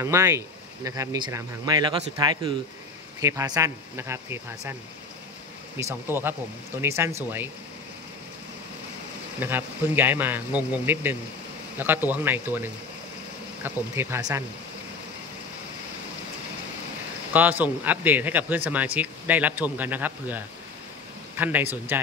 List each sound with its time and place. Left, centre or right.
0.0 s speech: centre
5.8 s speech: centre
9.4 s speech: centre
13.7 s speech: centre
17.3 s speech: centre